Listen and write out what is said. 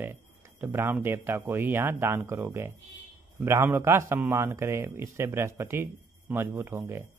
तो ब्राह्मण देवता को ही यहाँ दान करोगे। ब्राह्मण का सम्मान करें, इससे बृहस्पति मजबूत होंगे।